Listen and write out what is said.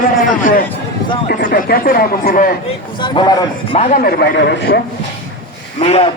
কিছুটা ক্যাচের হয়তো ছিল বোলারের বাগানের বাইরে অবশ্য। মিরাজ।